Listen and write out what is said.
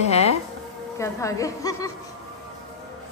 है क्या था आगे?